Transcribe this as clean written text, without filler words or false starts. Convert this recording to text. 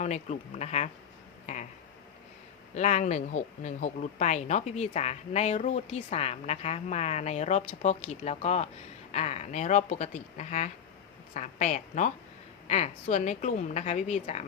ในกลุ่มนะคะ ล่าง 16 16 หลุดไปเนาะพี่ๆจ๋าในรูดที่ 3 นะคะ มาในรอบเฉพาะกิจแล้วก็ ในรอบปกตินะคะ 38 เนาะ ส่วนในกลุ่มนะคะพี่ๆจ๋า